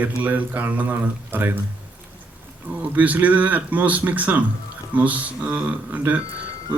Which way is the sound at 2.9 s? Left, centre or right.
Centre.